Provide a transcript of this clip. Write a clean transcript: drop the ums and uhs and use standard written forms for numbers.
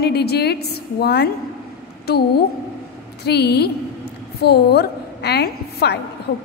Digits? 1, 2, 3, 4 and 5.